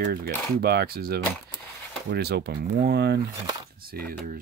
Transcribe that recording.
We got two boxes of them. We'll just open one. Let's see, there's